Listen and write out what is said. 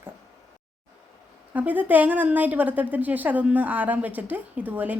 അപ്പോൾ ഇത് തേങ്ങ നന്നായിട്ട് വറുത്തെടുത്തതിന് ശേഷം അതൊന്ന് ആറാൻ വെച്ചിട്ട് ഇതുപോലെ